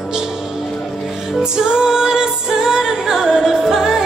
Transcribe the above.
Don't wanna start another fight.